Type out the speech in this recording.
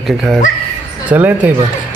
के घर। चले थे बस।